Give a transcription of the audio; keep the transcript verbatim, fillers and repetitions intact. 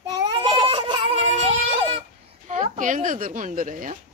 କେନ୍ ଦୂର ମୁଣ୍ଡରେ।